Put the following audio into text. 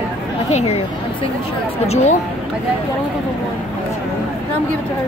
I can't hear you. I'm singing shirts. The jewel? My dad, I only go for one. No, I'm giving it to her.